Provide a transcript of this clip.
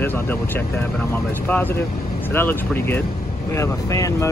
I'll double check that, but I'm almost positive. So that looks pretty good. We have a fan motor.